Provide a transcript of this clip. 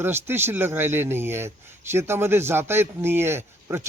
रस्ते शिल्लक राहिले नाही आहेत, शेतामध्ये जाता येत नाही आहे.